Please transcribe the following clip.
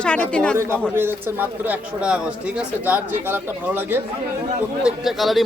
3.5 হাত বহর। কাপড় পেয়ে যাচ্ছেন মাত্র 100 টাকা গজ, ঠিক আছে? যার যে কালারটা ভালো লাগে প্রত্যেকটা কালারই।